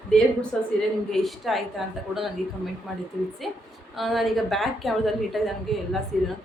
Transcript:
ದೇವ್ರ ಗುಡ್ಸೋ ಸೀರೆ ನಿಮಗೆ ಇಷ್ಟ ಆಯಿತಾ ಅಂತ ಕೂಡ ನನಗೆ ಕಮೆಂಟ್ ಮಾಡಿ ತಿಳಿಸಿ. ನಾನೀಗ ಬ್ಯಾಕ್ ಕ್ಯಾಮ್ರಾದಲ್ಲಿ ನೀಟಾಗಿ ನನಗೆ ಎಲ್ಲ ಸೀರೆನೂ.